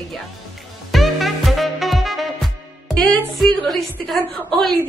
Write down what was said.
Και έτσι γνωρίστηκαν όλοι οι